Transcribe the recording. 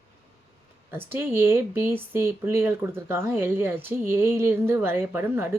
First ABC புள்ளிகள் கொடுத்துருக்காங்க, எழுதியாச்சு. ஏயிலிருந்து வரையப்படும் நடு.